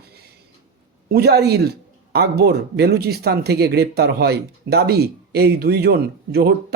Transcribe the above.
উজারিল আকবর বেলুচিস্তান থেকে গ্রেপ্তার হয়। দাবি, এই দুইজন জোহর।